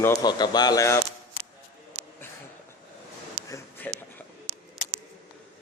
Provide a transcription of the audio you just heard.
น้องขอกลับบ้านแล้วครับ